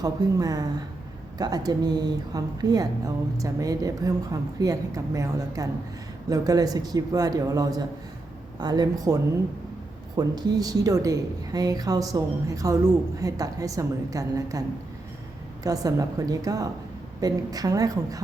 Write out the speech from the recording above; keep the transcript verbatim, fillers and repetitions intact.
เขาเพิ่งมา ก็อาจจะมีความเครียดเราจะไม่ได้เพิ่มความเครียดให้กับแมวแล้วกัน เราก็เลยสคริปต์ว่าเดี๋ยวเราจะ เล็มขน ขนที่ชี้โดเดให้เข้าทรงให้เข้ารูปให้ตัดให้เสมอกันแล้วกัน ก็สำหรับคนนี้ก็เป็นครั้งแรกของเขา